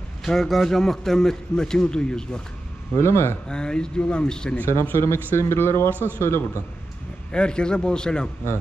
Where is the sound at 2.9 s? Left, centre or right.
Left.